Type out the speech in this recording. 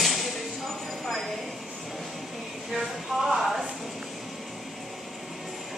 There's Shelter Friday. There's a pause.